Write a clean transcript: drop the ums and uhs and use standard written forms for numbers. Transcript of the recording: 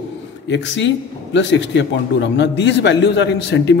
XC plus XT upon 2 Ram. Now these values are in centimeter.